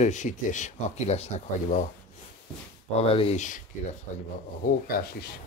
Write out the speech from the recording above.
Erősítés, ma ki lesznek hagyva a Paveli is, ki lesz hagyva a Hókás is.